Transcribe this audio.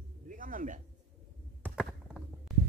Duwi kamma, Mbak?